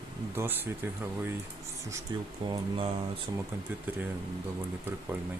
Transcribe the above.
Досвід ігровий в цю шпілку на цьому комп'ютері доволі прикольний.